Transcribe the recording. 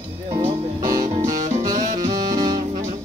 You did a little bit.